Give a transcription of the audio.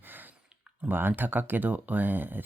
뭐 안타깝게도.